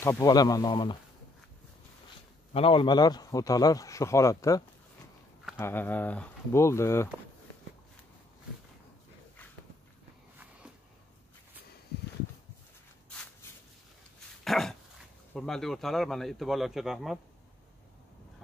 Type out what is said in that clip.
Topib olaman nomini. Mana olmalar, o'rtoqlar, shu holatda bo'ldi. Hurmatli o'rtoqlar, mana e'tiborlar uchun rahmat.